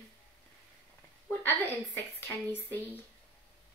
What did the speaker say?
What other insects can you see?